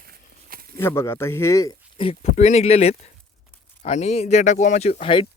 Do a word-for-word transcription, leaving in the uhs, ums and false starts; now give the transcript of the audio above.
हे बघा, आता हे हे फुटवे निघलेले आहेत आणि जेटाकोमाची हाईट.